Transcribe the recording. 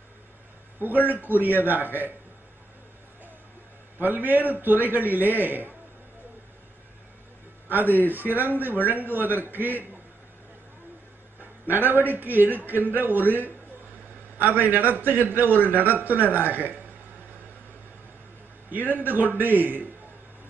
புகழுக்குரியதாக பல்வேறு துறைகளிலே அது சிறந்து விளங்குவதற்கு நடவடிக்கை எடுக்கின்ற ஒரு, அதை நடத்துகின்ற ஒரு நடத்துனராக இருந்து கொண்டு.